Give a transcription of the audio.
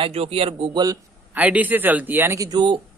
है जो कि यार गूगल आईडी से चलती है, यानी कि जो